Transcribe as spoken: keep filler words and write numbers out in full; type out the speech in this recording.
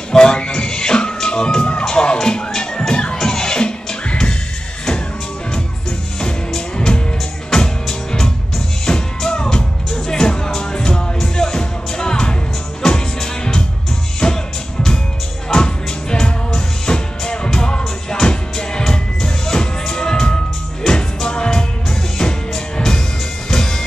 Unapologetic.